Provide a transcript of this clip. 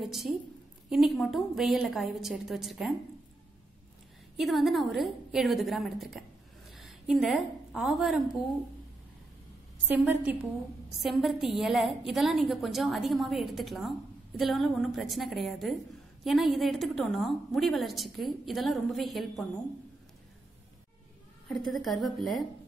வச்சு இன்னைக்கு மட்டும் வெயிலில் காய வச்சு எடுத்து வச்சிருக்கேன். இது வந்து நான் ஒரு 70 கிராம் எடுத்திருக்கேன். இந்த ஆவாரம் பூ, செம்பருத்தி பூ, செம்பருத்தி இலை இதெல்லாம் நீங்கள் கொஞ்சம் அதிகமாகவே எடுத்துக்கலாம். இதில் வந்து ஒன்றும் பிரச்சனை கிடையாது. ஏன்னா இதை எடுத்துக்கிட்டோன்னா முடி வளர்ச்சிக்கு இதெல்லாம் ரொம்பவே ஹெல்ப் பண்ணும். அடுத்தது கருவேப்பிலை.